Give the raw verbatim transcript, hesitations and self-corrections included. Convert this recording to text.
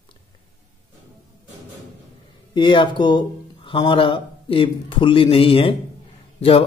ये आपको हमारा ये फुल्ली नहीं है, जब।